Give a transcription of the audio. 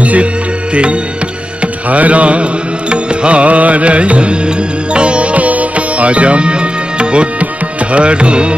चित्ते धरा धारयन् अजं बुद्धरूपं।